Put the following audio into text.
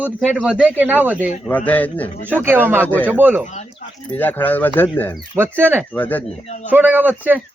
દૂધ ફેટ વધે કે ના વધે? વધે જ ને. શું કહેવા માંગો છો, બોલો. બીજા ખડા વધે જ ને એમ. વધશે ને? વધે જ ને. 100% વધશે.